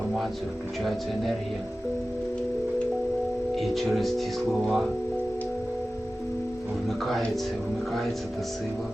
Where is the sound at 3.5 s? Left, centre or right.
Centre.